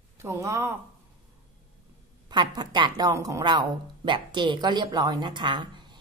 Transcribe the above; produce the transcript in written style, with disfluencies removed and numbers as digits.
ถั่วงอก ผัดผักกาดดองของเราแบบเจก็เรียบร้อยนะคะ